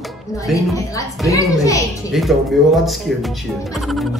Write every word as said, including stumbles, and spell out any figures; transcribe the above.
Não, bem no, é lado esquerdo, gente. Então, o meu é lado esquerdo, tia. Mas